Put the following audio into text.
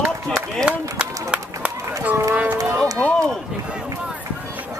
Watch it, man. Go home.